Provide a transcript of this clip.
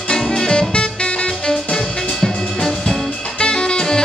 (no speech)